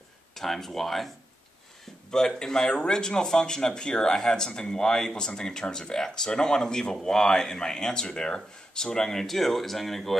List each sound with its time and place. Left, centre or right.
0.3 s speech: centre
2.0 s speech: centre